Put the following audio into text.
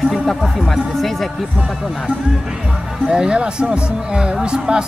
O time está confirmado, 16 equipes no campeonato. Em relação assim, o espaço.